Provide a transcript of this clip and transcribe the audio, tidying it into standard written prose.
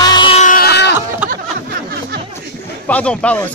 Pardon, pardon.